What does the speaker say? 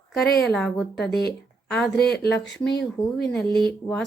ಕರೆಯಲಾಗುತ್ತದೆ. ಆದರೆ ಲಕ್ಷ್ಮಿ ಹೂವಿನಲ್ಲಿ.